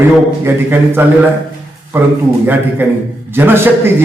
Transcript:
प्रयोग या ठिकाणी चाललेला आहे. परंतु या ठिकाणी जनशक्ती जी